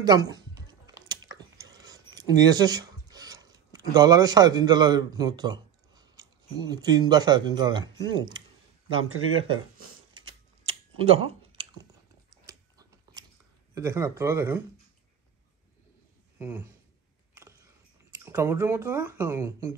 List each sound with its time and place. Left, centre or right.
0.0 s chewing: centre
9.3 s speech: centre
11.0 s chewing: centre
12.4 s biting: centre
13.7 s speech: centre
16.3 s speech: centre
17.4 s a sound: centre
18.2 s speech: centre